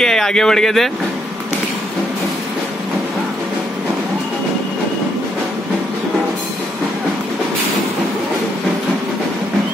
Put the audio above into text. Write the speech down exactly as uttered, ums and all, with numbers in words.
आगे बढ़ गए थे।